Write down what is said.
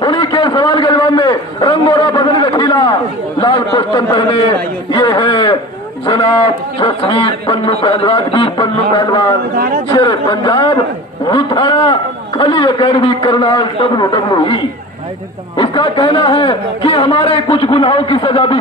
उन्हीं के सवाल के जवाब में रंगोरा बदन गठीला लाल पोस्टन पहने ये है जनाब जसवीर पन्नू पहलवान, राजवीर पन्नू पहलवान, शेर पंजाब, लुधियाना, खली academy Karnal WWE। इसका कहना है कि हमारे कुछ गुनाहों की सजा भी।